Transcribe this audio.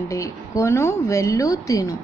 కొను, వెళ్ళు, తిను.